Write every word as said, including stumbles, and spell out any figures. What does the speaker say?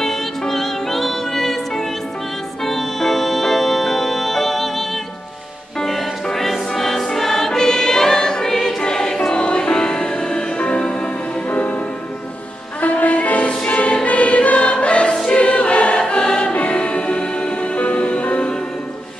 It were always Christmas night. Yet Christmas can be every day for you. And may this year be the best you ever knew.